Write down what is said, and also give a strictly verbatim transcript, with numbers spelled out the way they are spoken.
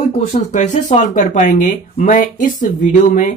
Question कैसे solve कर पाएंगे, मैं इस वीडियो में।